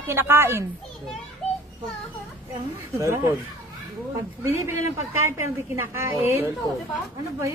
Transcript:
Kinakain. Cellphone. Pag binibili ng pagkain pero hindi kinakain. Oh, cellphone. Ano ba yun?